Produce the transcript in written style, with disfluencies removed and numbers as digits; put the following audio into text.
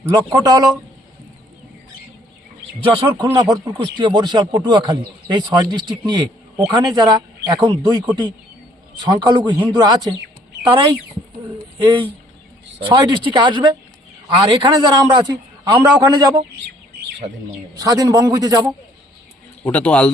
লক্ষ্যটা হলো যশোর, খুলনা, ভরতপুর, কুষ্টিয়া, বরিশাল, পটুয়াখালী এই 6 ডিস্ট্রিক্ট নিয়ে ওখানে যারা এখন 2 কোটি সংখ্যালঘু হিন্দুরা আছে তারাই এই 6 ডিস্ট্রিক্টে আসবে। আর এখানে যারা আমরা আছি আমরা ওখানে যাব, স্বাধীন বঙ্গতে যাব। ওটা তো।